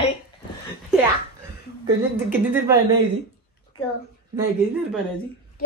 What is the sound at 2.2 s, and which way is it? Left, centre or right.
Speech, centre.